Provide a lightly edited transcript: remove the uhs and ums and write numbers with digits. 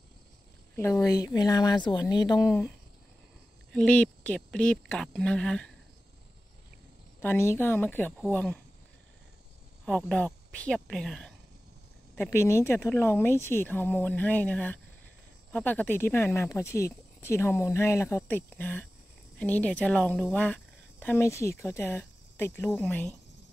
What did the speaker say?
เลยเวลามาสวนนี่ต้อง รีบเก็บรีบกลับนะคะ ตอนนี้ก็มะเขือพวง ออกดอกเพียบเลยค่ะ แต่ปีนี้จะทดลองไม่ฉีดฮอร์โมนให้นะคะ เพราะปกติที่ผ่านมาพอฉีดฮอร์โมนให้แล้วเขาติดนะคะ อันนี้เดี๋ยวจะลองดูว่าถ้าไม่ฉีดเขาจะติดลูกไหม